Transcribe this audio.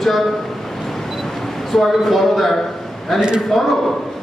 So I will follow that. And if you follow,